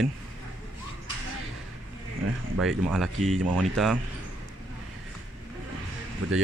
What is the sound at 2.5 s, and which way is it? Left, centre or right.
Speech, centre.